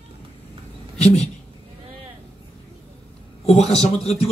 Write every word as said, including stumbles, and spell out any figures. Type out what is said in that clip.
Amen. Ko baka sama.